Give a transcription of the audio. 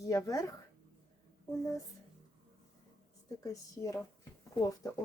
Є верх у нас ось така сіра кофта.